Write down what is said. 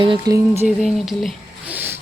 Clean ചെയ്ത് കഴിഞ്ഞിട്ടില്ലേ.